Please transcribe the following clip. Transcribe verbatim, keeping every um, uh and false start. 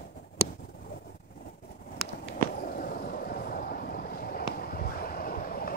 (no speech)